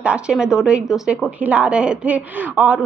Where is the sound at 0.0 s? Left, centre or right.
Centre.